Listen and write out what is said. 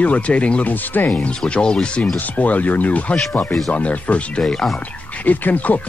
Irritating little stains, which always seem to spoil your new Hushpuppies on their first day out. It can cook